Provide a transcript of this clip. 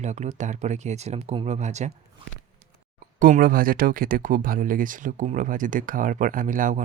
লাগলো। তারপরে খেয়েছিলাম কুমড়ো ভাজা। কুমড়ো ভাজাটাও খেতে খুব ভালো লেগেছিলো। কুমড়ো ভাজা দিয়ে খাওয়ার পর আমি লাউ।